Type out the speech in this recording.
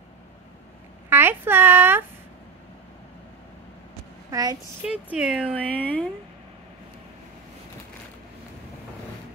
Hi, Fluff. What you doing?